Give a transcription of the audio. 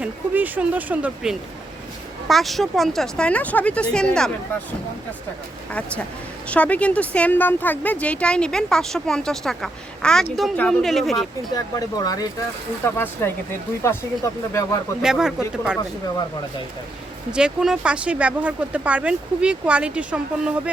খুবই সুন্দর সুন্দর প্রিন্ট, 550, তাই না? সবই তো সেম দাম। 550 টাকা। আচ্ছা, সবই কিন্তু সেম দাম থাকবে, যেইটাই নেবেন 550 টাকা, একদম হোম ডেলিভারি। কিন্তু একবারে বড়, আর এটা উল্টা পাশ নাই, কিন্তু এর দুই পাশে কিন্তু আপনারা ব্যবহার করতে ব্যবহার করতে পারবেন। ব্যবহার করা যায় এটা। যে কোনো পাশে ব্যবহার করতে পারবেন, খুবই কোয়ালিটি সম্পন্ন হবে।